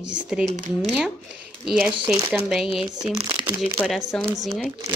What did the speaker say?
De estrelinha. E achei também esse de coraçãozinho aqui.